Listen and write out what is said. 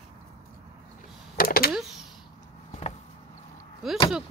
Кыш. Кыш.